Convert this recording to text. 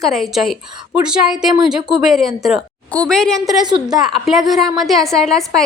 करायचे आहे. पुढचे आहे ते म्हणजे कुबेर यंत्र. कुबेर यंत्र सुद्धा आपल्या घरामध्ये असायलाच पाहिजे.